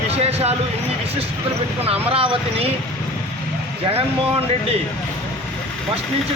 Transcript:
విశేషాలు, ఇన్ని విశిష్టతలు పెట్టుకున్న అమరావతిని జగన్మోహన్ రెడ్డి ఫస్ట్ నుంచి.